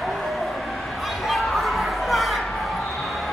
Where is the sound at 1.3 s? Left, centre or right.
Centre.